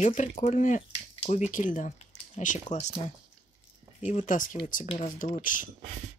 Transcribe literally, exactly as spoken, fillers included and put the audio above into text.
Ее прикольные кубики льда. Вообще классные. И вытаскивается гораздо лучше.